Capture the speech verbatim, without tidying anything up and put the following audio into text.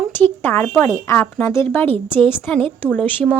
ঠিক তারপরে আপনাদের বাড়ির যে স্থানে তুলসী।